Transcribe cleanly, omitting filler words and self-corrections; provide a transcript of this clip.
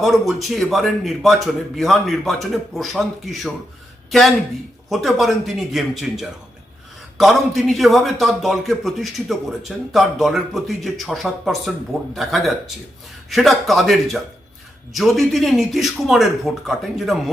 আবারও বলছি, এবারের নির্বাচনে, বিহার নির্বাচনে প্রশান্ত কিশোর can be, হতে পারেন তিনি গেম চেঞ্জার হবেন। কারণ তিনি যেভাবে তার দলকে প্রতিষ্ঠিত করেছেন, তার দলের প্রতি যে 6-7% ভোট দেখা যাচ্ছে সেটা কাদের যাবে? যদি তিনি নীতিশ কুমারের ভোট কাটেন, যেটা